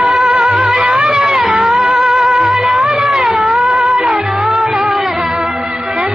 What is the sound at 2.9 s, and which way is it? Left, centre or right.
Cat, centre.